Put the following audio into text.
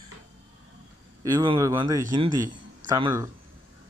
இவங்களுக்கு வந்து ஹிந்தி, தமிழ்.